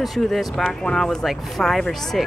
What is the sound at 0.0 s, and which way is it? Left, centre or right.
Speech, centre.